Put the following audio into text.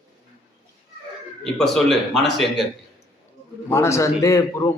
இப்ப சொல்லு, மனசு எங்க இருக்கு? மனசு வந்து புருவ.